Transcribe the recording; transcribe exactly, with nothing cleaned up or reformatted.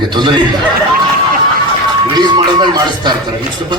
ತೊಂದರೆ ಇಲ್ಲ. ರಿಲೀಸ್ ಮಾಡಿದ್ಮೇಲೆ ಮಾಡಿಸ್ತಾ ಇರ್ತಾರೆ. ನೆಕ್ಸ್ಟ್.